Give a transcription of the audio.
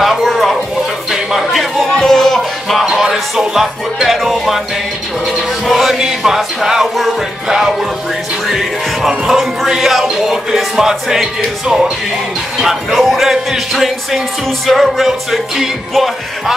Power, I want the fame, I give them more. My heart and soul, I put that on my name. Money buys power and power breeds greed. I'm hungry, I want this, my tank is on E. I know that this dream seems too surreal to keep, but I